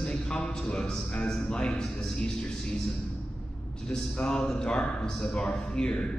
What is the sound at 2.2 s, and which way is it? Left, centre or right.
Music, centre.